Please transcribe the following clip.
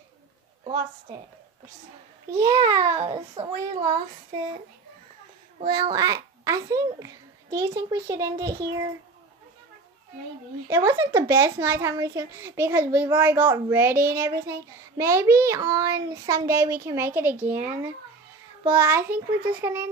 Lost it. Yes, we lost it. Well, I think, do you think we should end it here? Maybe. It wasn't the best nighttime routine because we've already got ready and everything. Maybe on someday we can make it again. But I think we're just going to end.